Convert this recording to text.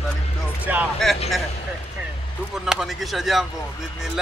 Tupo tunafanikisha jambo. Bismillah.